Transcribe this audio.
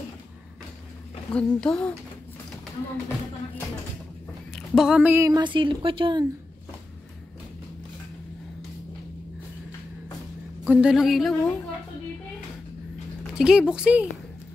Ganda. Baka may masilip ka dyan. Ganda ng ilaw, oh. Sige, buksi.